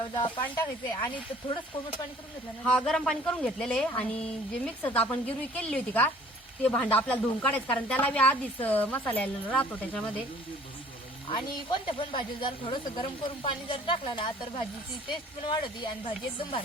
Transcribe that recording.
पाणी टाकायचंय आणि थोडंच कोमट पाणी करून घेतलं ना. हा, गरम पाणी करून घेतलेले आहे. आणि जे मिक्सर आपण गिरवी केलेली होती का, ते भांड आपल्याला धुवून काढायचं, कारण त्याला बी आधीच मसाल्याला राहतो त्याच्यामध्ये. आणि कोणत्या पण भाजी जर थोडंसं गरम करून पाणी जर टाकलं ना, तर भाजीची टेस्ट पण वाढते आणि भाजी एकदम भारी.